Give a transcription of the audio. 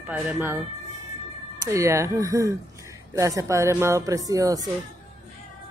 Padre amado. Ya. Gracias, Padre amado, precioso.